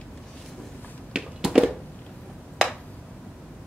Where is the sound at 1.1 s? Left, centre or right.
Centre.